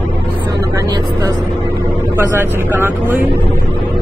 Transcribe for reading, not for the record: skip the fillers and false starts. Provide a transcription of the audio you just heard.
Все, наконец-то указатель Конаклы.